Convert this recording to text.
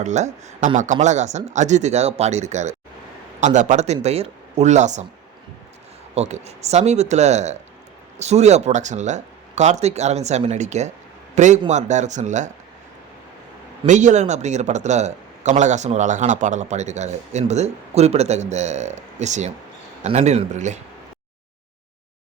பாடலை நம்ம கமலஹாசன் அஜித்துக்காக பாடியிருக்காரு. அந்த படத்தின் பெயர் உல்லாசம். ஓகே, சமீபத்தில் சூர்யா ப்ரொடக்ஷனில் கார்த்திக் அரவிந்த்சாமி நடிக்க பிரேம்குமார் டைரக்ஷனில் மெய்யழகன் அப்படிங்கிற படத்தில் கமலஹாசன் ஒரு அழகான பாடலை பாடியிருக்காரு என்பது குறிப்பிடத்தகுந்த விஷயம். நன்றி நண்பர்களே.